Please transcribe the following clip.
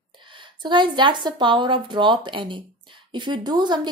So guys, that's the power of dropna. If you do something